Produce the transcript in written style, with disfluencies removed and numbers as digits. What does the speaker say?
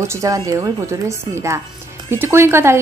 주장한 내용을 보도를 했습니다. 비트코인과 달리